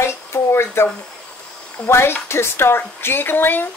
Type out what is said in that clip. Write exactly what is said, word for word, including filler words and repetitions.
Wait for the weight to start jiggling.